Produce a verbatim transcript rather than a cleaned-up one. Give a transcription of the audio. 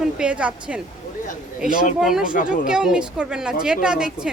পেয়ে যাচ্ছেন। এই সুবর্ণ সুযোগ কেউ মিস করবেন না, যেটা দেখছেন।